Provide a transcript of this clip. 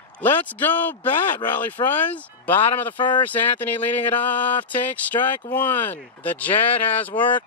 Let's go bat, Rally Fries. Bottom of the first, Anthony leading it off, takes strike one. The Jet has worked.